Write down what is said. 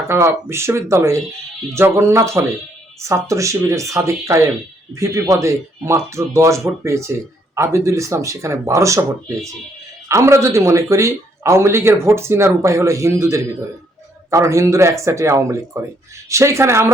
ঢাকা বিশ্ববিদ্যালয়ের জগন্নাথ হলে ছাত্র শিবিরের সাদিক কায়েম ভিপি পদে মাত্র 10 ভোট পেয়েছে, আবিদুল ইসলাম সেখানে 1200 ভোট পেয়েছে। আমরা যদি মনে করি আওয়ামী লীগের ভোট চিনার উপায় হলো হিন্দুদের ভিতরে, কারণ হিন্দুরা একসাথে আওয়ামী লীগ করে। সেইখানে আমরা।